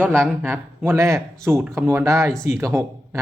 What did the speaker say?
ย้อนหลังนะครับงวดแรกสูตรคำนวณได้ 4 กับ 6นะ